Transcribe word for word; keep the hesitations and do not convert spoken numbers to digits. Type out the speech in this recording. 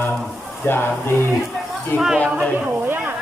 ามยามดีอีกวันหนึ่ง โหยังอ่ะ